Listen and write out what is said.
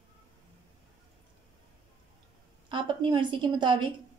आप अपनी मर्ज़ी के मुताबिक।